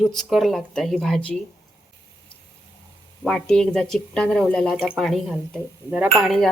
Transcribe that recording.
रुचकर लागता ही भाजी. वाटी एकदा चिकटान रवलेला आता पाणी घालते. जरा पाणी.